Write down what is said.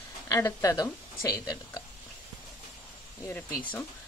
അടുത്തതും ചെയ്തെടുക്കാം. ഈ ഒരു പീസും.